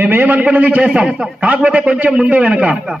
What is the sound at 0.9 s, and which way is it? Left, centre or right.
A man's voice, centre.